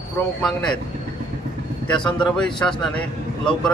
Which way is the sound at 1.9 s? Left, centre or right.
Centre.